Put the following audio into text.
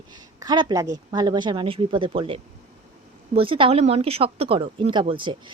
খারাপ লাগে ভালোবাসার মানুষ বিপদে পড়লে। বলছে তাহলে মনকে শক্ত করো, ইনকা বলছে।